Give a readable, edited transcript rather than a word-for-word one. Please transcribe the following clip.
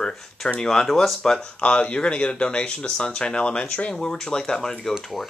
For turning you on to us. But you're going to get a donation to Sunshine Elementary, and where would you like that money to go toward?